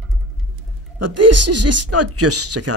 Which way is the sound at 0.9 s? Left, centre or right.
Right.